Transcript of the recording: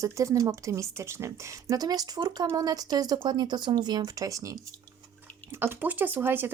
Pozytywnym, optymistycznym. Natomiast czwórka monet to jest dokładnie to, co mówiłam wcześniej. Odpuśćcie, słuchajcie,